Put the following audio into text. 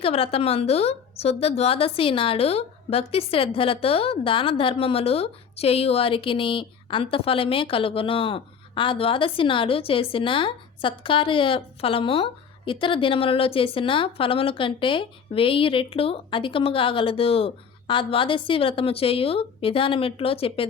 వ్రతమందు శుద్ధ ద్వాదశి నాడు భక్తి శ్రద్ధలతో దాన ధర్మములు చేయువారికిని అంత ఫలమే కలుగును. ఆ ద్వాదశి నాడు చేసిన సత్కార్య ఫలము ఇతర దినములలో చేసిన ఫలముల కంటే 1000 రెట్లు అధికముగాగలదు. ఆ ద్వాదశి వ్రతము చేయు విధానమెట్లో చెప్పే.